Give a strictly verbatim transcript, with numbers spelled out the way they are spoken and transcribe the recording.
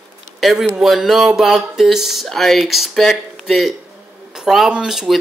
Everyone know about this. I expect that problems with